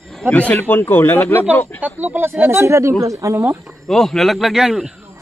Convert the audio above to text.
Yung cellphone ko, lalaglag, bro. Tatlo pala sila doon. Nasira din plus ano mo? Oh, lalaglag yan.